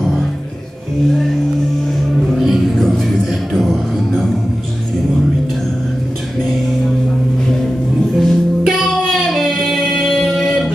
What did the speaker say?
When you go through that door, who knows if you will return to me. Go.